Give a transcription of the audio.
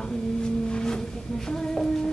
Let me take my